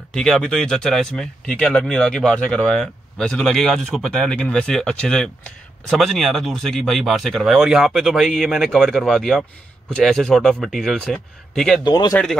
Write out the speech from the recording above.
ठीक है। अभी तो ये जच रहा है इसमें, ठीक है, लग नहीं रहा कि बाहर से करवाया है, वैसे तो लगेगा जिसको पता है, लेकिन वैसे अच्छे से समझ नहीं आ रहा दूर से कि भाई बाहर से करवाया। और यहाँ पे तो भाई ये मैंने कवर करवा दिया कुछ ऐसे sort of material से, ठीक है। दोनों साइड दिखा।